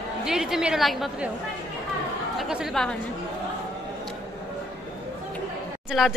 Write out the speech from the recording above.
Jerry चाहिँ मेरो लागि मात्रै हो, कसैले पाएको छैन।